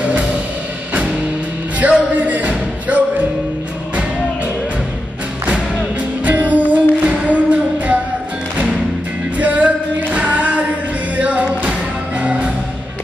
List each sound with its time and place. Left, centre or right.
0.0 s music: right
1.8 s music: right
6.2 s music: right
9.4 s music: right